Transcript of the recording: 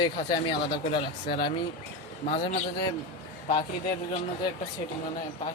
এই খাঁচায় আমি আলাদা করে রাখছি। আর আমি মাঝে মাঝে যে পাখিদের জন্য যে একটা সেটিং, মানে।